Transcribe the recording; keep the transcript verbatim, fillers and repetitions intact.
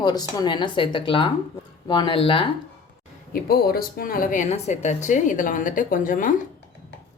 ஒரு ஸ்பூன் எண்ணெய் சேர்த்துக்கலாம் வானலில். இப்போது ஒரு ஸ்பூன் அளவு எண்ணெய் சேர்த்தாச்சு. இதில் வந்துட்டு கொஞ்சமாக.